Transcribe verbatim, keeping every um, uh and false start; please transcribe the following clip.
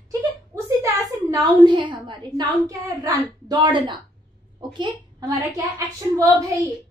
ठीक है, उसी तरह से नाउन है हमारे। नाउन क्या है? रन, दौड़ना। ओके, हमारा क्या है? एक्शन वर्ब है ये।